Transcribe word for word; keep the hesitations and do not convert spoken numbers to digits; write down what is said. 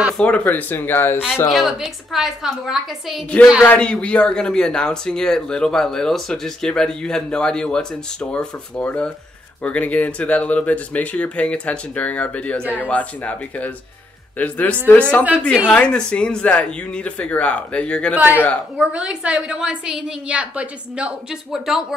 To Florida pretty soon, guys. so And we have a big surprise coming, but we're not gonna say anything yet. Get ready. We are gonna be announcing it little by little, so just get ready. You have no idea what's in store for Florida. We're gonna get into that a little bit. Just make sure you're paying attention during our videos that you're Yes. watching now, because there's there's there's something behind the scenes that you need to figure out, that you're gonna but figure out. We're really excited. We don't want to say anything yet, but just no, just don't worry.